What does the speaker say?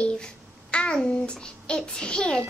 And it's here.